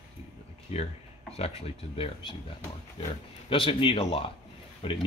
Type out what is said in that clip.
Like here, it's actually to there, see that mark there. Doesn't need a lot, but it